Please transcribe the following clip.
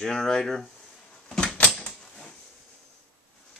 Generator.